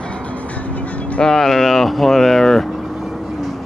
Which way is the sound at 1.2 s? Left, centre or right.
Centre.